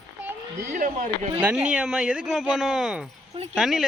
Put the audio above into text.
நீளமா இருக்கு. தண்ணி அம்மா எதுக்குமா போகணும்? தண்ணியில்.